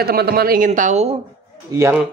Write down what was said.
Teman-teman ingin tahu yang